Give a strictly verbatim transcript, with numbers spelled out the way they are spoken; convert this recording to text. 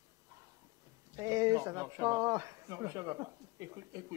Non, Eh, ça va non, ça pas. Va. Non, ça va pas. Écoute, écoute.